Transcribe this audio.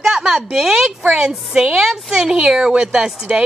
Got my big friend Samson here with us today.